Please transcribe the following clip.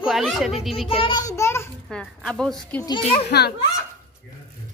आलिशा दीदी भी खेल। हाँ, अब उस क्यूटी पे। हाँ।